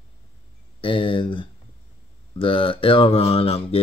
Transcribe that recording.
And the aileron I'm